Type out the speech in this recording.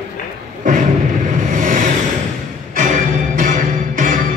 (no speech)